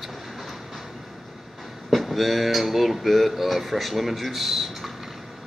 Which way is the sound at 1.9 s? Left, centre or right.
Centre.